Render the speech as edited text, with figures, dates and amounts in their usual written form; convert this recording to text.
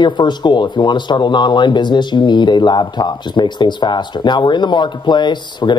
Your first goal, if you want to start an online business, you need a laptop. Just makes things faster. Now we're in the marketplace. We're going